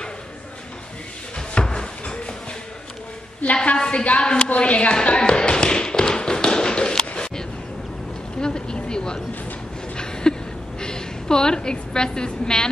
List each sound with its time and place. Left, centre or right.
1.5 s a sound: left
3.6 s a woman's voice: left
5.0 s tap: left
8.4 s vehicle: left
9.9 s a sound: centre
10.8 s a woman's voice: centre